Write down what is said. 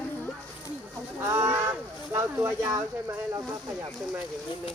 เราตัวยาวใช่ไหมเราก็ขยับขึ้นมาอีกนิดนึง